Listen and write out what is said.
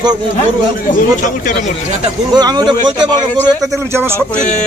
গরু আমি ওটা বলতে পারবো, গরু একটা দেখলাম যে আমার সবচেয়ে।